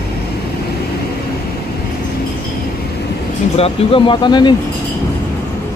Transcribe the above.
Ini berat juga muatannya nih.